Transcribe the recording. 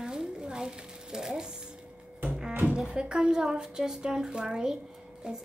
Like this. And if it comes off, just don't worry. There's